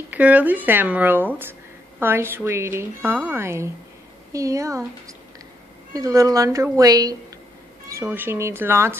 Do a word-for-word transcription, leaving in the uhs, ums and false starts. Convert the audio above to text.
Girl is Emerald. Hi, sweetie. Hi. Yeah. She's a little underweight, so she needs lots.